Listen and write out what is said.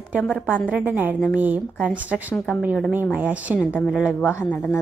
September 12-നായിരുന്നു മിയയും construction company ഉടമയുമായ അശ്വിനും തമ്മിലുള്ള വിവാഹം നടന്നത്.